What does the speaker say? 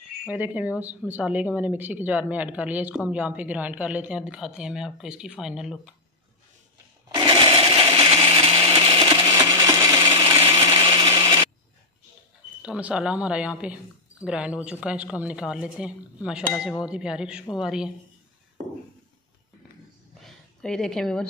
ये देखें व्यूअर्स, मसाले को मैंने मिक्सी के जार में ऐड कर लिया। इसको हम यहाँ पे ग्राइंड कर लेते हैं और दिखाते हैं मैं आपको इसकी फ़ाइनल लुक। तो मसाला हमारा यहाँ पे ग्राइंड हो चुका है, इसको हम निकाल लेते हैं। माशाल्लाह से बहुत ही प्यारी खुशबू आ रही है। तो ये देखें व्यूअर्स,